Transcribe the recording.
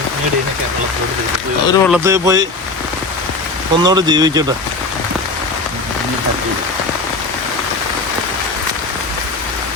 ഒരു വെള്ളത്തിൽ പോയി ഒന്നോട് ജീവിക്കട്ടെ.